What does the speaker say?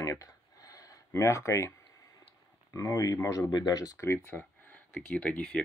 Мягкой, ну и может быть даже скрыться какие-то дефекты.